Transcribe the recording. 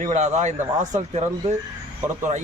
விழா தான். இந்த வாசல் திறந்து மருத்துவர்.